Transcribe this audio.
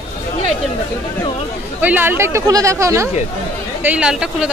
ওই লালটা একটু খুলে দেখাও না, এই লালটা খুলে।